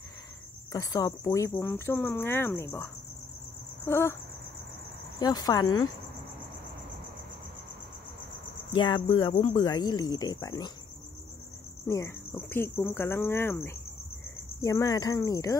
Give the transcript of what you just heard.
กระสอบปุ๋ยบุ๋มซุมงามๆ นี่บ่ เฮ้อ อย่าฝัน อย่าเบื่อ บุ๋มเบื่ออีหลีเด้บัดนี้ เนี่ย บักพริกบุ๋มกำลังงามนี่ อย่ามาทางนี้เด้